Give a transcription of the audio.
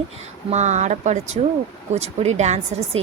మా ఆడపడుచు కూచిపూడి డాన్సర్.